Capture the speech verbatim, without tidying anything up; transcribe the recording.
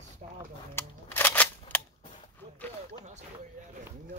Stava there. What uh, what hospital are you at?